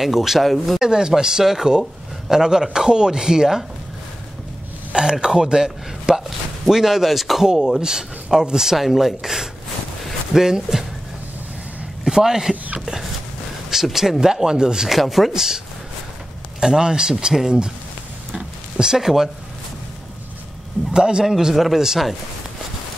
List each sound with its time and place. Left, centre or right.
0.0 s speech: centre
0.4 s speech: centre
0.7 s speech: right
4.9 s speech: right; by 7.8 s centre
7.8 s speech: right
8.7 s speech: centre
12.1 s speech: centre
13.9 s speech: centre
14.9 s speech: centre
15.3 s speech: centre
18.3 s a sound: right
20.9 s speech: right